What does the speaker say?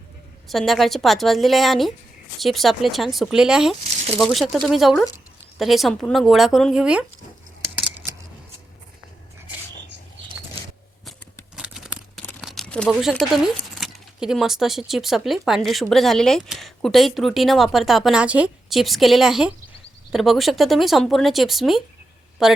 संध्याकाळचे 5 वाजलेले आहे आणि चिप्स आपले छान सुकलेले आहे. तर बघू शकता तुम्ही जवळून. तर हे संपूर्ण गोळा करून घेऊया. तर बघू शकता तुम्ही किती मस्त असे चिप्स आपले पांढरे शुभ्र झालेले आहे. कुठेही त्रुटी न वापरता आपण आज हे चिप्स केलेले आहे. तर बघू शकता तुम्ही संपूर्ण चिप्स मी.